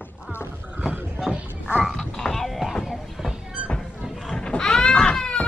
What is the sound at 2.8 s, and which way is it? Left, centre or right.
Music, centre.